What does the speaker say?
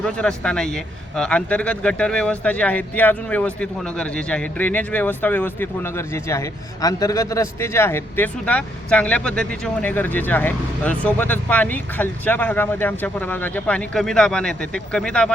रस्ता नाही आहे. अंतर्गत गटर व्यवस्था जी आहे ती अजून व्यवस्थित होणं गरजेचे आहे. ड्रेनेज व्यवस्था व्यवस्थित होणं गरजेचे आहे. अंतर्गत रस्ते जे आहेत ते सुद्धा चांगल्या पद्धतीचे होणे गरजेचे आहे. सोबतच पाणी खालच्या भागामध्ये आमच्या प्रभागाच्या पाणी कमी दाबाने येते, ते कमी दाबाने.